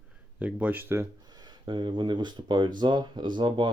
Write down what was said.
Як бачите, вони виступають за бан.